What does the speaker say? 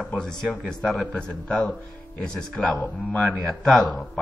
Posición que está representado es esclavo, maniatado.